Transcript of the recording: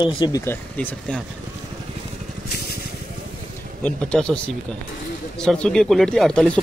से बिका है, देख सकते हैं आप, 4980 बिका है। सरसों की क्वालिटी थी 4800।